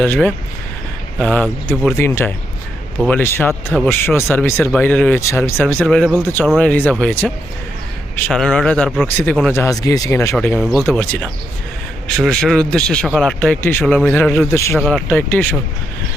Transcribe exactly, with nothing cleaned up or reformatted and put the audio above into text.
আসবে দুপুর তিনটায়। পূবালী সাত অবশ্য সার্ভিসের বাইরে রয়েছে, সার্ভিসের বাইরে বলতে চরমোনাই রিজার্ভ হয়েছে সাড়ে নটায়। তার প্রক্সিতে কোনো জাহাজ গিয়েছে কিনা সঠিক আমি বলতে পারছি না। সুরেশ্বরের উদ্দেশ্যে সকাল আটটা একটি, ষোলো মৃধারের উদ্দেশ্যে সকাল আটটা একটি।